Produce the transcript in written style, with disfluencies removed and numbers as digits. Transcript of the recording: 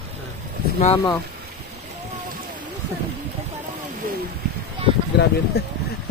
Si Mama. Grabe.